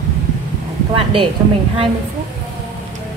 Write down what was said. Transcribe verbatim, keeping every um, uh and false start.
Các bạn để cho mình hai mươi phút.